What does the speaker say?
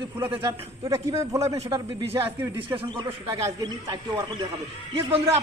ফুলাতে চান, তো এটা কীভাবে ফোলাবেন সেটার বিষয়ে আজকে ডিসকাশন করবো। সেটাকে আজকে আমি চারটে ওয়ার্কআউট দেখাবো। ইয়েস বন্ধুরা।